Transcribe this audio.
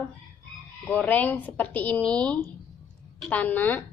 Goreng seperti ini, tanah.